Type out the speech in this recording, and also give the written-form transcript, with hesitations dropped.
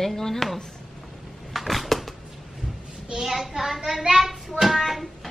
Dang on house. Here comes the next one.